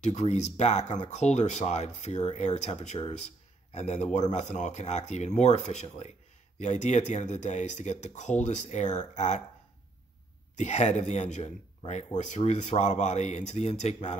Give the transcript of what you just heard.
degrees back on the colder side for your air temperatures, and then the water methanol can act even more efficiently. The idea at the end of the day is to get the coldest air at the head of the engine, right, or through the throttle body into the intake manifold.